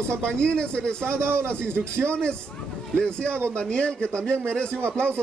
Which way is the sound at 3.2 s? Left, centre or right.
Right.